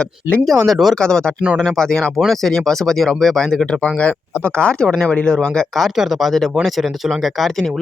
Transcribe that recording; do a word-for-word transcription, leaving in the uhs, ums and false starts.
லிங்கம் வந்து டோர் கதவை தட்டின உடனே பார்த்தீங்கன்னா புவனேஸ்வரியும் பசுபதியும் ரொம்பவே பயந்துகிட்டு இருப்பாங்க. அப்போ கார்த்தி உடனே வெளியில வருவாங்க. கார்த்தி வரதை பார்த்துட்டு புவனேஸ்வரி வந்து சொல்லுவாங்க, கார்த்தி நீ உள்ள.